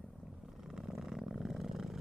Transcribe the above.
(no speech)